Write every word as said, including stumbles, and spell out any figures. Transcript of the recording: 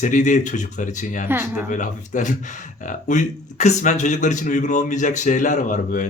Seri değil çocuklar için yani, içinde böyle hafiften uy- kısmen çocuklar için uygun olmayacak şeyler var böyle.